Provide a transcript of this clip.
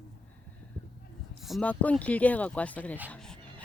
엄마 끈 길게 해갖고 왔어. 그래서.